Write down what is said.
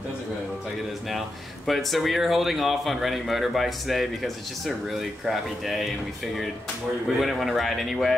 Doesn't really look like it is now. But so we are holding off on renting motorbikes today because it's just a really crappy day and we figured we wouldn't want to ride anyway.